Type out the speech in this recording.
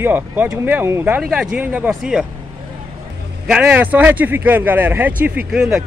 Ó, código 61. Dá uma ligadinha e negocia. Galera, só retificando, galera. Retificando aqui.